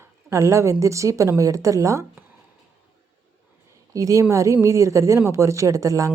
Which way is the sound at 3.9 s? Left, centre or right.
Right.